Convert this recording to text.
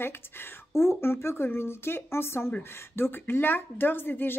Où on peut communiquer ensemble. Donc là, d'ores et déjà,